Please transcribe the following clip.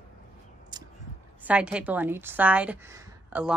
Side table on each side, a